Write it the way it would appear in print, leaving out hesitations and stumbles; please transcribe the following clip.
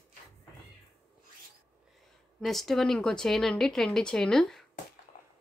Next one ఇంకో chain అండి, trendy chain.